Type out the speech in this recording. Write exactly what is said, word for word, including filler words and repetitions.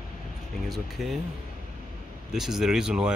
Everything is okay. This is the reason why.